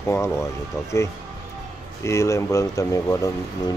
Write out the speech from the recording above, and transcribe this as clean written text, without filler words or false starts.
Com a loja, tá ok? E lembrando também agora no